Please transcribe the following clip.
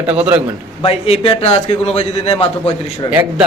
এটা কত রাখবেন? ভাই এই পেয়ারটা আজকে কোনো ভাই যদি নেয় মাত্র 3500 টাকা। একদম।